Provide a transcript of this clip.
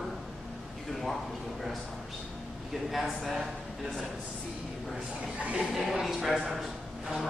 You can walk, there's no grasshoppers. You get past that, and it's like a sea of grasshoppers. If anyone needs grasshoppers, come.